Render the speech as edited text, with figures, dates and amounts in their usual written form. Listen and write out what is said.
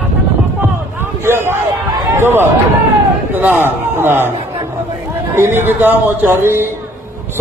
Ya, coba, tenang, tenang. Ini kita mau cari.